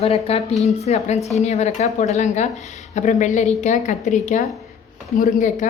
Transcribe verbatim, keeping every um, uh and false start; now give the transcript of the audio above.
அவரைக்காய், பீன்ஸு, அப்புறம் சீனி அவரைக்காய், புடலங்காய், அப்புறம் வெள்ளரிக்காய், கத்திரிக்காய், முருங்கைக்காய்.